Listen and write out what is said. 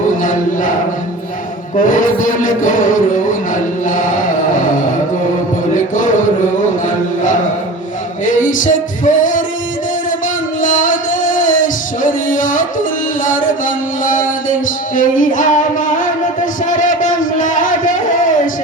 আল্লাহ, কবুল করুন আল্লাহ, কবুল করুন আল্লাহ। এই শেখ ফরিদের বাংলাদেশ, শরীয়তুল্লাহর বাংলাদেশ। এই আমানত সারা বাংলাদেশ।